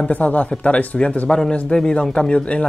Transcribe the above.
Ha empezado a aceptar a estudiantes varones debido a un cambio en la